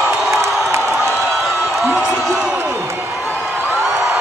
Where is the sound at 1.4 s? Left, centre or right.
Centre.